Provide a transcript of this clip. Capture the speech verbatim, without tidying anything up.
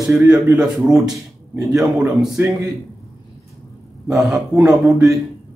Sheria bila shuruti ni jambo la msingi na hakuna budi.